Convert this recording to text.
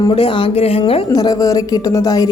നമ്മുടെ ആഗ്രഹങ്ങൾ നിറവേറി കിട്ടുന്നതായിരിക്കും.